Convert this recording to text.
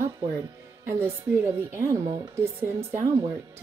Upward, and the spirit of the animal descends downward.